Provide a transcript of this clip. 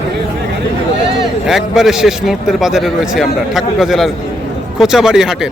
একবারে শেষ মুহূর্তের বাজারে রয়েছে আমরা ঠাকুরগাঁও জেলার খোঁচাবাড়ি হাটের।